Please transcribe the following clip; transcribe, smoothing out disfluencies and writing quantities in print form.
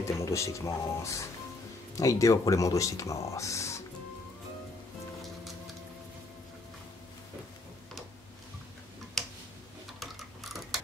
戻していきます。はい、ではこれ戻していきます。